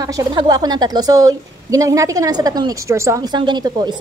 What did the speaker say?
Mga kasyebot, nakagawa ako ng tatlo. So, hinati ko na lang sa tatlong mixture. So, ang isang ganito po is